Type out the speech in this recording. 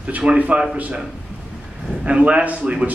to 25%. And lastly, which